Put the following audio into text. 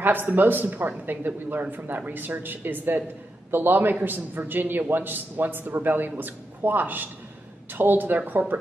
Perhaps the most important thing that we learned from that research is that the lawmakers in Virginia, once the rebellion was quashed, told their corporate